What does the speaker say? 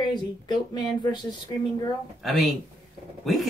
Crazy. Goat Man versus Screaming Girl. I mean, we